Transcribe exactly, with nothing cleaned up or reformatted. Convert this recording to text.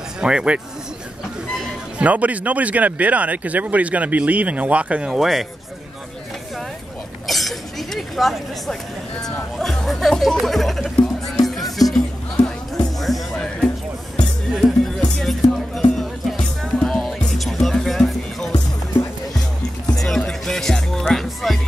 Wait, wait. Nobody's nobody's gonna bid on it because everybody's gonna be leaving and walking away. He didn't cry, just like. H P Lovecraft, Call of Cthulhu. It's like the best horror.